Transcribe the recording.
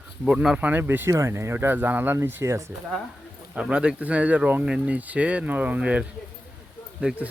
বন্যার পানি বেশি হয় নাই, ওটা জানালার নিচে আছে। আপনারা দেখতেছেন এই যে রঙের নিচে রঙের দেখতেছেন।